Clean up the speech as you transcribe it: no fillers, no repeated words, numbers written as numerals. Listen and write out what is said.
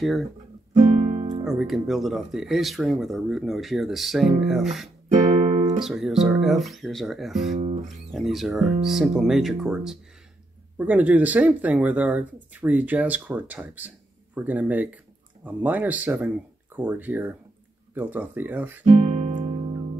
Here, or we can build it off the A string with our root note here, the same F. So here's our F, here's our F, and these are our simple major chords. We're going to do the same thing with our three jazz chord types. We're going to make a minor 7 chord here built off the F.